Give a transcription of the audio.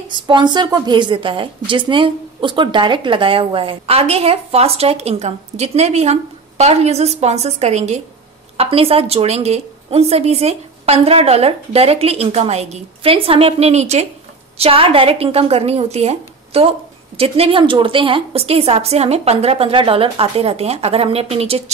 Sponsor को भेज देता है जिसने उसको डायरेक्ट लगाया हुआ है। आगे है fast track income. जितने भी हम Perl user sponsors करेंगे, अपने साथ जोड़ेंगे, उन सभी से $15 डायरेक्टली इनकम आएगी। फ्रेंड्स, हमें अपने नीचे 4 डायरेक्ट इनकम करनी होती है, तो जितने भी हम जोड़ते हैं उसके हिसाब से हमें $15-15 आते रहते हैं। अगर हमने अपने नीचे